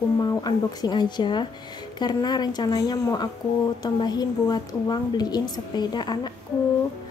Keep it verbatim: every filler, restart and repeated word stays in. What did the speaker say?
Aku mau unboxing aja karena rencananya mau aku tambahin buat uang beliin sepeda anakku.